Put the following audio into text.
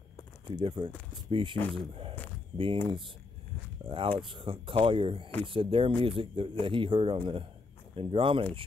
Two different species of beings. Alex Collier, he said their music that he heard on the Andromedan.